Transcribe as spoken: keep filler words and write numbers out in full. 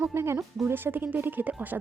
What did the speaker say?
হোক না কেন, গুড়ের সাথে কিন্তু এটি খেতে অসাধারণ।